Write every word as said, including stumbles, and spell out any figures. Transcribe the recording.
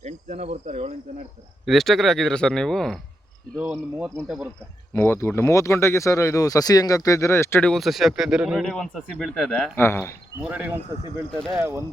ಎಂಟು ಜನ ಬರ್ತಾರೆ, ಏಳೆಂಟು ಜನ ಇರ್ತಾರೆ. ಇದು ಎಷ್ಟು ಎಕರೆ ಹಾಕಿದ್ದೀರಾ ಸರ್ ನೀವು? ಇದು ಒಂದು ಮೂವತ್ತು ಗುಂಟೆ ಬರುತ್ತೆ. ಮೂವತ್ತು ಗುಂಟೆ. ಮೂವತ್ತು ಗುಂಟೆಗೆ ಸರ್ ಇದು ಸಸಿ ಹೆಂಗೆ ಹಾಕ್ತಾ ಇದ್ದೀರಾ? ಎಷ್ಟು ಅಡಿಗೆ ಒಂದು ಸಸಿ ಹಾಕ್ತಾ ಇದ್ದೀರಾ ನೀವು? ಮೂರಡಿ ಒಂದು ಸಸಿ ಬೀಳ್ತಾ ಇದೆ. ಹಾಂ ಹಾಂ ಮೂರಡಿಗೆ ಒಂದು ಸಸಿ ಬೀಳ್ತಾ ಇದೆ. ಒಂದು.